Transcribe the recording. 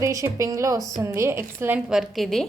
Free షిప్పింగ్లో వస్తుంది. Excellent work ఇది.